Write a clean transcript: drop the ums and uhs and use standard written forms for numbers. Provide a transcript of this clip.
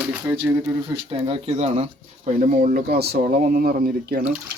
Modify ചെയ്തിട്ടൊരു fish tank ആക്കിയതാണ്. അപ്പോൾ അതിന്റെ മുകളിലൊക്കെ അസോള വന്ന് നിറഞ്ഞിരിക്കുകയാണ്.